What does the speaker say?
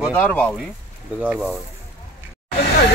बाजार भाव ही। बाजार भाव है।